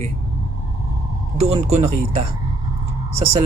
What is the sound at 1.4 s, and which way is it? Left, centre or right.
Speech, centre.